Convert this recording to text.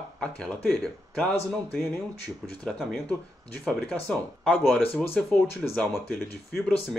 aquela telha, caso não tenha nenhum tipo de tratamento de fabricação. Agora, se você for utilizar uma telha de fibrocimento,